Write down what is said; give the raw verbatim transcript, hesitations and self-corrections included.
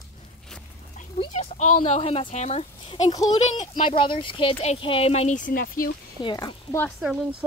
We just all know him as Hammer, including my brother's kids, aka my niece and nephew. Yeah. Bless their little souls.